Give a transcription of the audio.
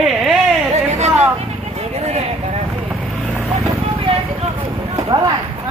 Tembok.